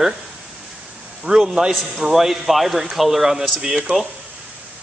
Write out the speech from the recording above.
Real nice, bright, vibrant color on this vehicle.